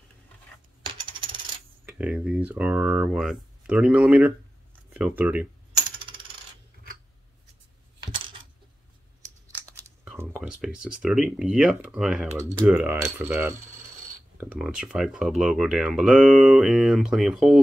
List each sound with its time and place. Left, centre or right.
1.9 s speech: centre
4.9 s coin: centre
10.0 s speech: centre